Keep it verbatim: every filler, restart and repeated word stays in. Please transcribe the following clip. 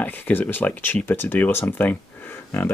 Because it was like cheaper to do or something. Um, but